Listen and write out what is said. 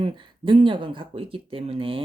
능력은 갖고 있기 때문에.